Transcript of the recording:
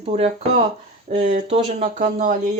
Буряка теж на каналі.